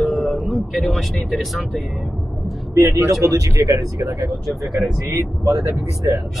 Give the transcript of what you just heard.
Nu, chiar e o mașină interesantă. E Bine, nici nu o conduci în fiecare zi, că dacă ai conduce în fiecare zi, poate te-ai plictisit de ea. Da.